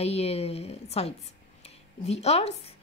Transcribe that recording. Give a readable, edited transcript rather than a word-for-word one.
Sides. The earth.